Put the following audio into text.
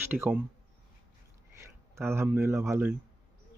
মিষ্টি কম। তা আলহামদুলিল্লাহ ভালোই।